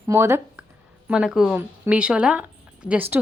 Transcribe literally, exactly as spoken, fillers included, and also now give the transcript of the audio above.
మోదక్ మనకు మీషోలో జస్ట్.